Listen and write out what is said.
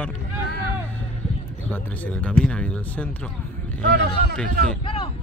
Dejó a tres en el camino, viene el centro. En el despeje.